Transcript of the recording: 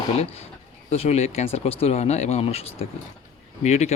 পেলে শরীরে ক্যান্সার কোষ তৈরি হয় না এবং আমরা সুস্থ থাকি। ভিডিওটি।